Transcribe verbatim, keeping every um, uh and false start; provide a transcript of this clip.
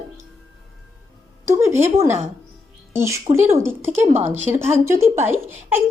তুমি ভেবো না, স্কুলের ওদিক থেকে মাংসের ভাগ যদি পাই।